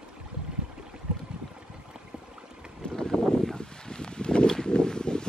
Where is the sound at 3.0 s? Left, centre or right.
Centre.